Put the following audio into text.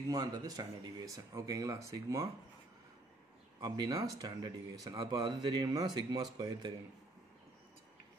சிக்மான்றது standard deviation, ஓகேங்களா? Sigma அப்படின்னா standard deviation. அப்போ அது தெரியணும்னா சிக்மா ஸ்கொயர் தெரியணும்.